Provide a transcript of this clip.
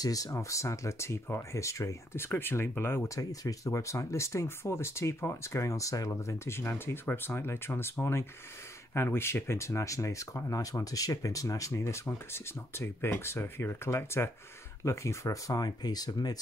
Of Sadler teapot history. Description link below will take you through to the website listing for this teapot. It's going on sale on the Vintage and Antiques website later on this morning, and we ship internationally. It's quite a nice one to ship internationally, this one, because it's not too big. So if you're a collector looking for a fine piece of